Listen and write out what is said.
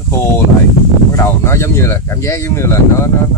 Khô lại, bắt đầu nó giống như là cảm giác giống như là nó.